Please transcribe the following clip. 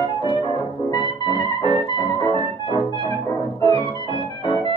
(no speech)